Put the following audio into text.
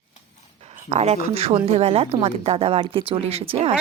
আর এখন সন্ধেবেলা তোমাদের দাদা বাড়িতে চলে এসেছে।